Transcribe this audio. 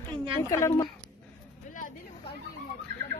Ay ka lang.